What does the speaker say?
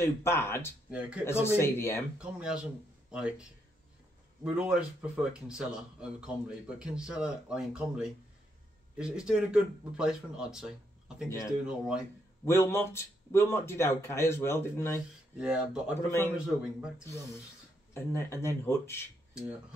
Bad as a CDM. Comley hasn't, like, we'd always prefer Kinsella over Comley, but Comley is doing a good replacement, I'd say. I think he's doing all right. Wilmot did okay as well, didn't he? Yeah, but I'd prefer him as a wing back, to be honest. And then Hutch. Yeah.